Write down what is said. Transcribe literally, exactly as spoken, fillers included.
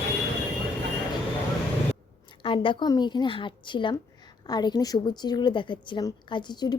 আর দেখো আমি এখানে হাঁটছিলাম আর এখানে সবুজ জিনিসগুলো দেখাচ্ছিলাম। কাঁচি চুড়ি।